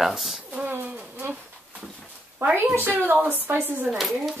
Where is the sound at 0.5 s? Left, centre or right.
Right.